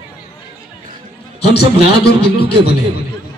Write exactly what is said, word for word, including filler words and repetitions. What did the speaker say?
हम सब नाद और बिंदु के बने।